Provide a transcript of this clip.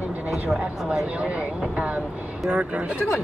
Indonesia or at Malaysia.